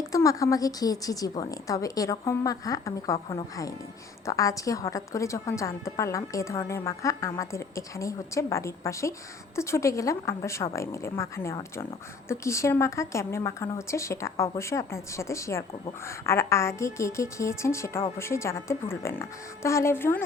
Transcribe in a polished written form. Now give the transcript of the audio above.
তো মাখামাখি খেয়েছি জীবনে, তবে এরকম মাখা আমি কখনো খাইনি। তো আজকে হঠাৎ করে যখন জানতে পারলাম এ ধরনের মাখা আমাদের এখানেই হচ্ছে বাড়ির পাশেই, তো ছুটে গেলাম আমরা সবাই মিলে মাখা নেওয়ার জন্য। তো কিসের মাখা, কেমনে মাখানো হচ্ছে সেটা অবশ্যই আপনাদের সাথে শেয়ার করব। আর আগে কে কে খেয়েছেন সেটা অবশ্যই জানাতে ভুলবেন না। তো হ্যালো এভরিওয়ান।